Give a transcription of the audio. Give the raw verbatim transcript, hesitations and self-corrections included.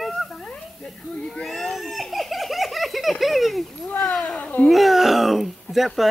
That cool you down? Whoa! Whoa! Is that fun?